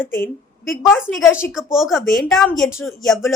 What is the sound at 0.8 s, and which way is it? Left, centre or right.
A woman's voice, centre.